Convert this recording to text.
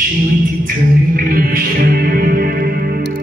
ชีวิตที่เธอได้เลือกฉัน